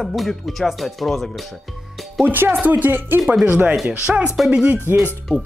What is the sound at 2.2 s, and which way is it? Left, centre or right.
Speech, right.